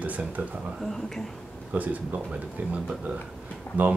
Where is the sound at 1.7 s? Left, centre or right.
Right.